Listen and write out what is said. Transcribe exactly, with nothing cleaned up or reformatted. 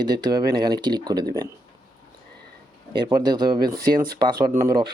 দেখতে পাবেন, এখানে ক্লিক করে দিবেন। এরপর দেখতে পাবেন চেঞ্জ পাসওয়ার্ড নামের অপশন।